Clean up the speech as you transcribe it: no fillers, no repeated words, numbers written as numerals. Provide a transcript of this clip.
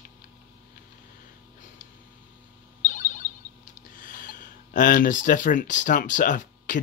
And there's different stamps that I could